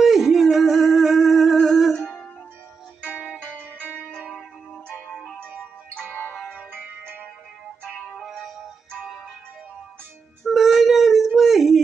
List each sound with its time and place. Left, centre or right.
0.0 s music: centre
2.0 s music: centre
5.1 s music: centre
8.2 s music: centre
10.5 s a sound: centre